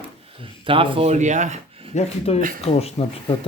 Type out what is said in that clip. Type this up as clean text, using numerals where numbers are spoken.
Ta folia. Jaki to jest koszt na przykład?